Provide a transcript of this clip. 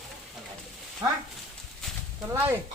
ฮะ สไลด์